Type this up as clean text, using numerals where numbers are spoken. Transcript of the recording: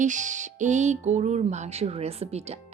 ইস, এই গরুর মাংসের রেসিপিটা।